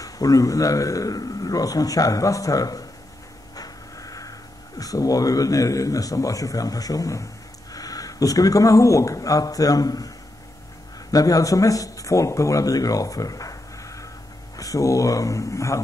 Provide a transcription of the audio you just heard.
Och nu när det var som kärvast här så var vi väl nere nästan bara 25 personer. Då ska vi komma ihåg att när vi hade som mest folk på våra biografer så hade